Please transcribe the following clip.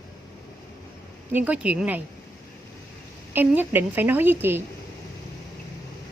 Nhưng có chuyện này em nhất định phải nói với chị.